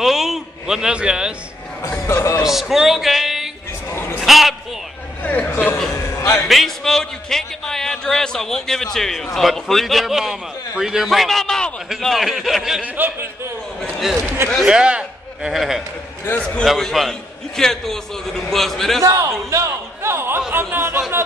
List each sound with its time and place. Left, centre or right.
0.0 s a sound: centre
1.9 s speech: left
2.4 s speech: centre
3.9 s a sound: left
4.2 s a sound: centre
5.2 s a sound: centre
5.5 s chuckle: left
6.3 s a man's voice: centre
12.8 s speech: right
14.7 s a man's voice: centre
16.3 s a man's voice: centre
16.6 s a man's voice: centre
19.0 s a man's voice: right